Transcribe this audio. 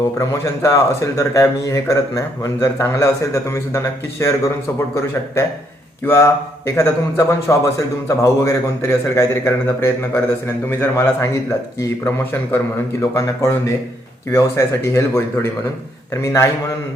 प्रमोशनचा असेल तर काय मी हे करत नाही, पण जर चांगलं असेल तर तुम्ही सुद्धा नक्कीच शेअर करून सपोर्ट करू शकताय. किंवा एखादा तुमचा पण शॉप असेल, तुमचा भाऊ वगैरे कोणतरी असेल, काहीतरी करण्याचा प्रयत्न करत असेल आणि तुम्ही जर मला सांगितलात की प्रमोशन कर म्हणून, की लोकांना कळून दे की व्यवसायासाठी हेल्प होईल थोडी म्हणून, तर मी नाही म्हणून.